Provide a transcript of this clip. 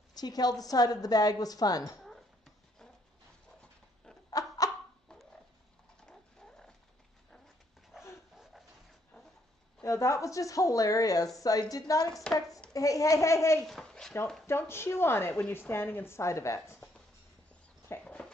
TKL decided the bag was fun. Now that was just hilarious. I did not expect. Hey, hey, hey, hey! Don't chew on it when you're standing inside of it. Okay.